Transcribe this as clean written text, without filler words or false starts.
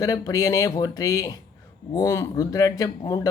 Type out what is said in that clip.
ருத்ரப்பிரியனே போற்றி. ஓம் ருத்ராட்ச.